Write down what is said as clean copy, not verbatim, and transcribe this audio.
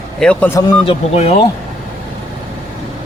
에어컨 성능 좀 보고요.